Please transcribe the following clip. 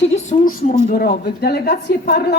Służb mundurowych, delegacje parlamentarne.